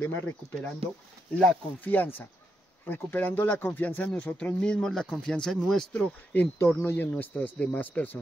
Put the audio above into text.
Recuperando la confianza en nosotros mismos, la confianza en nuestro entorno y en nuestras demás personas.